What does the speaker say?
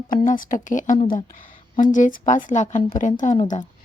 50% अनुदान, म्हणजेच 5 लाखांपर्यंत अनुदान.